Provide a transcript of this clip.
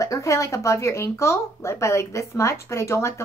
Or kind of like above your ankle, like by like this much, but I don't like the